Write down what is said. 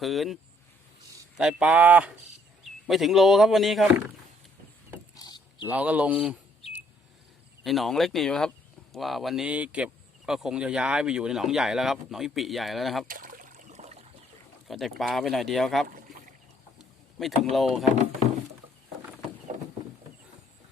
ผืน ได้ปลา ไม่ถึงโลครับวันนี้ครับ เราก็ลง ในหนองเล็กนี่อยู่ครับ ว่าวันนี้เก็บก็คงจะย้ายไปอยู่ในหนองใหญ่แล้วครับหนองอีปิใหญ่แล้วนะครับ ก็ได้ปลาไปหน่อยเดียวครับ ไม่ถึงโลครับ